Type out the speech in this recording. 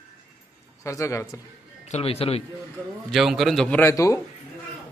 चल चल घरात चल. चल बाई, चल बाई, जेवण करून झोपून राह तू.